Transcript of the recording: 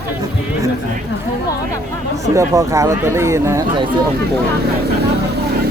เสื้อพ่อค้าลอตเตอรี่นะฮะใส่เสื้อองค์ปู่